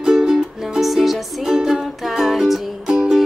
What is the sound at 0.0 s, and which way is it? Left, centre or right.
Music, centre.